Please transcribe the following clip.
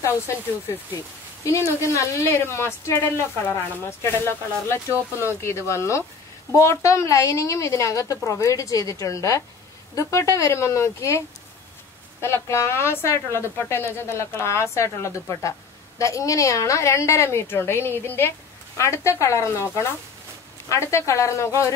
1250. ഇനി നോക്കി നല്ലൊരു മസ്റ്റേർഡ് യെല്ലോ കളറാണ്. മസ്റ്റേർഡ് യെല്ലോ കളറിലെ ടോപ്പ് നോക്കി ഇത് വന്നു. ബോട്ടം ലൈനിങ്ങും ഇതിനകത്ത് പ്രൊവൈഡ് ചെയ്തിട്ടുണ്ട്. ദുപ്പട്ട വരുമ്പോ നോക്കി നല്ല ക്ലാസ് ആയിട്ടുള്ള ദുപ്പട്ട എന്ന് വെച്ചാൽ നല്ല ക്ലാസ് ആയിട്ടുള്ള ദുപ്പട്ട. ഇങ്ങനെയാണ്. 2.5 മീറ്റർ ഉണ്ട്. ഇനി ഇതിന്റെ അടുത്ത കളർ നോക്കണം. അടുത്ത കളർ നോക്കണം. ഒരു